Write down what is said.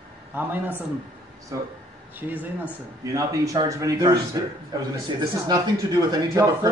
I'm innocent. So She is innocent. You're not being charged of any crime, sir. I was going to say, this has nothing to do with any type of